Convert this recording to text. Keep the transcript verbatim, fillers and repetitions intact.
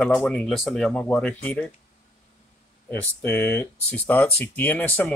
El agua, en inglés se le llama water heater. Este, si está, si tiene ese